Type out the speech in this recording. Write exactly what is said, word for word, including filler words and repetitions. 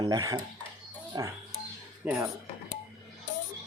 แล้วนะ อ่ะ เนี่ยครับ